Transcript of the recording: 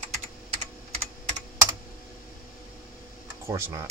Of course not.